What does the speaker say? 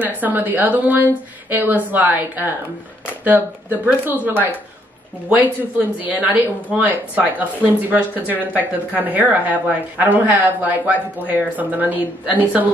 At some of the other ones, it was like the bristles were like way too flimsy, and I didn't want like a flimsy brush considering the fact that the kind of hair I have. Like, I don't have like white people hair or something. I need something.